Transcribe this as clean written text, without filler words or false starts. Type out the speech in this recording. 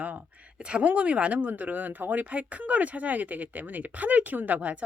자본금이 많은 분들은 덩어리 파이 큰 거를 찾아야 되기 때문에 이제 판을 키운다고 하죠.